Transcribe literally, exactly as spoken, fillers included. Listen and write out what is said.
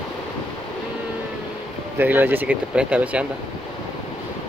Mm. Dile a la Jessica que te presta a ver si anda.